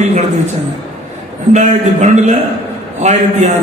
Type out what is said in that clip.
நடத்தி வச்சாங்க. 2012 1006.